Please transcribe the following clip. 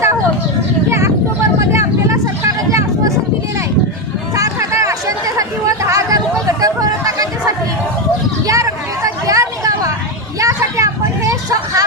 आहोत की ऑक्टोबरमध्ये आपल्याला सरकारने जे आश्वासन दिलेलं आहे 7,000 आशांच्यासाठी व 10,000 रुपये गटप्रवर्तकांच्यासाठी, या रकमेचा GR निघावा, यासाठी आपण हा.